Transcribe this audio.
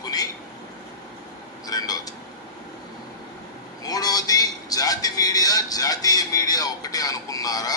రెండోది. మూడవది, జాతి మీడియా జాతీయ మీడియా ఒకటే అనుకున్నారా?